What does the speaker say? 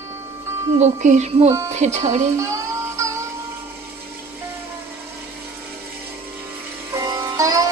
বুকের মধ্যে ঝরে।